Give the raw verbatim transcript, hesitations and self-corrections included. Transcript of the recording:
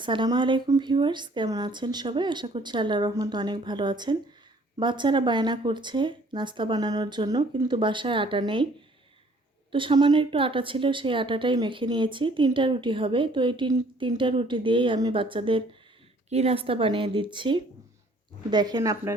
আসসালামু আলাইকুম ভিউয়ার্স, কেমন আছেন সবাই? আশা করছি আল্লাহর রহমতে অনেক ভালো আছেন। বাচ্চারা বায়না করছে নাস্তা বানানোর জন্য, কিন্তু বাসায় আটা নেই। তো সামান্য একটু আটা ছিল, সেই আটাটাই মেখে নিয়েছি। তিনটা রুটি হবে, তো এই তিন তিনটা রুটি দিয়েই আমি বাচ্চাদের কি নাস্তা বানিয়ে দিচ্ছি দেখেন আপনারা।